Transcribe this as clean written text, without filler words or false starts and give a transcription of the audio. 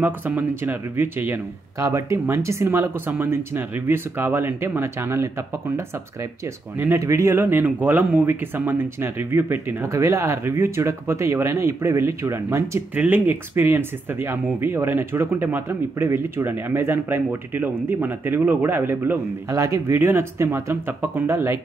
సినిమాకు సంబంధించిన రివ్యూ చేయను. కాబట్టి మంచి సినిమాలకు సంబంధించిన రివ్యూస్ కావాలంటే మన ఛానల్ని తప్పకుండా సబ్స్క్రైబ్ చేసుకోండి. నిన్నటి వీడియోలో నేను గోళం మూవీకి సంబంధించిన రివ్యూ పెట్టిన, ఒకవేళ ఆ రివ్యూ చూడకపోతే ఎవరైనా ఇప్పుడే వెళ్ళి చూడండి. మంచి థ్రిల్లింగ్ ఎక్స్పీరియన్స్ ఇస్తుంది ఆ మూవీ. ఎవరైనా చూడకుంటే మాత్రం ఇప్పుడే వెళ్ళి చూడండి. అమెజాన్ ప్రైమ్ OTTలో ఉంది, మన తెలుగులో కూడా అవైలబుల్లో ఉంది. అలాగే వీడియో నచ్చితే మాత్రం తప్పకుండా లైక్.